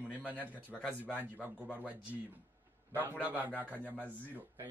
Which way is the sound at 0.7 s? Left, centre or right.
Centre.